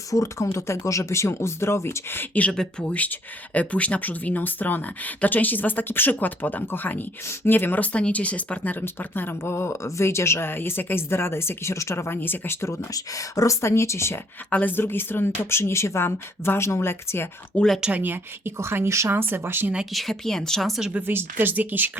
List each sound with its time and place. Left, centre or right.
0.1 s speech: left
2.5 s speech: centre; by 12.8 s left
12.9 s speech: left
14.5 s speech: left
17.7 s speech: centre
18.0 s speech: right
19.7 s a woman's voice: centre
20.9 s speech: right